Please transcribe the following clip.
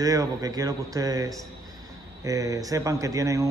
Video porque quiero que ustedes sepan que tienen un